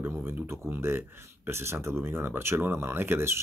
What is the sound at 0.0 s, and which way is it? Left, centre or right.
Speech, right.